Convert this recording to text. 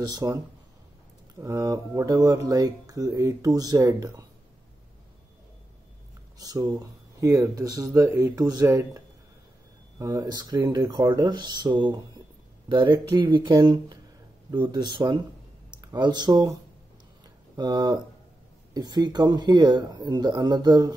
This one, whatever, like A to Z. So here this is the A to Z screen recorder. So directly we can do this one. Also, if we come here in the another